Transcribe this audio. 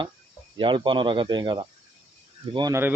யாழ்ப்பாணம் ரக தேங்காய் தான். இப்போ நிறைய.